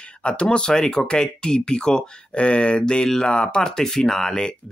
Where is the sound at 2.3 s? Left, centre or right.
Left.